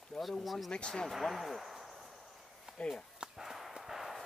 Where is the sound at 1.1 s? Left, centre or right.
Centre.